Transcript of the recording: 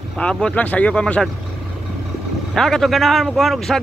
Paabot lang sayo pa man sad. Na katong ganahan mo kuhan og.